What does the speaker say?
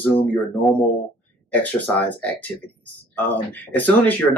Resume your normal exercise activities. As soon as you're